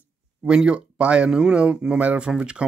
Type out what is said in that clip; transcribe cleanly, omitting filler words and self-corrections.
When you buy an Uno, no matter from which